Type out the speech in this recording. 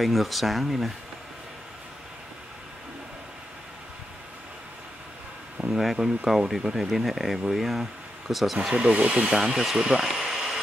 Ngược sáng đây này. Mọi người ai có nhu cầu thì có thể liên hệ với cơ sở sản xuất đồ gỗ Tùng Tám theo số điện thoại.